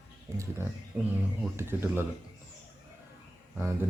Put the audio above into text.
ഇതിനെ ഒട്ടിച്ചിട്ടുള്ളത്. അതിന്.